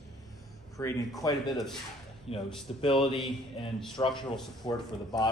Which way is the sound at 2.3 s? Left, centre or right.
Centre.